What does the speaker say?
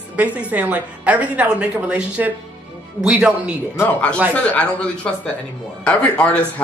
Basically saying like everything that would make a relationship, we don't need it. No, she said it, I don't really trust that anymore. Every artist